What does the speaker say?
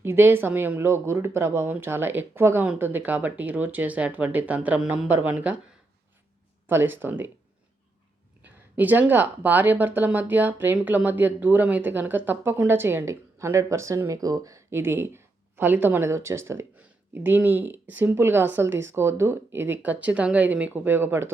ఇదే సమయంలో గురుడి ప్రభావం చాలా ఎక్కువగా ఉంటుంది కాబట్టి ఈరోజు చేసేటువంటి తంత్రం నంబర్ 1గా ఫలిస్తుంది. నిజంగా భార్యాభర్తల మధ్య, ప్రేమికుల మధ్య దూరం అయితే కనుక తప్పకుండా చేయండి. 100% మీకు ఇది ఫలితం అనేది వచ్చేస్తుంది. దీన్ని సింపుల్గా అస్సలు తీసుకోవద్దు. ఇది ఖచ్చితంగా ఇది మీకు ఉపయోగపడుతుంది.